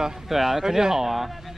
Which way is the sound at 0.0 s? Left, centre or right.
Centre.